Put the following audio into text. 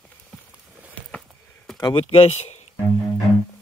Kabut guys.